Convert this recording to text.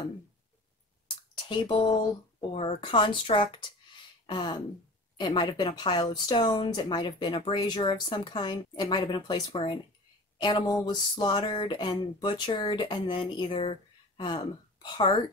table or construct. It might have been a pile of stones. It might have been a brazier of some kind. It might have been a place where an animal was slaughtered and butchered, and then either part